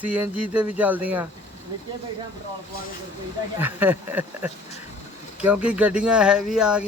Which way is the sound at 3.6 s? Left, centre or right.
Centre.